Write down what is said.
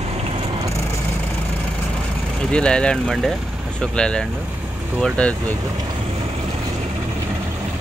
ఇది లైలాండ్ బండి, Ashok Leyland 12 tyres vehicle.